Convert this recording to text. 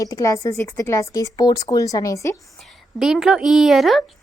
Eighth class, sixth క్లాస్కి sports schools అనేసి. దీంట్లో ఈ ఇయర్.